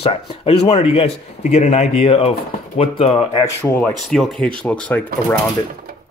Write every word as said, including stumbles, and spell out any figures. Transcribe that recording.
Side. I just wanted you guys to get an idea of what the actual like steel cage looks like around it.